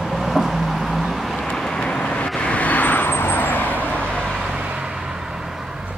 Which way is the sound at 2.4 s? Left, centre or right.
Left.